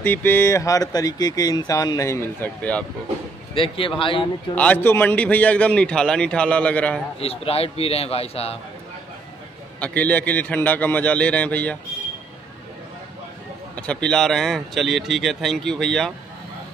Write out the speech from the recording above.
पे हर तरीके के इंसान नहीं मिल सकते आपको। देखिए भाई, आज तो मंडी भैया एकदम निठाला निठाला लग रहा है। स्प्राइट पी रहे हैं भाई साहब। अकेले अकेले ठंडा का मज़ा ले रहे हैं भैया। अच्छा पिला रहे हैं, चलिए ठीक है, thank you भैया।